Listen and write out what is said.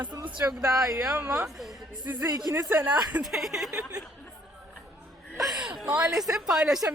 Şansımız çok daha iyi ama size ikiniz fena değil. Maalesef paylaşamıyorum.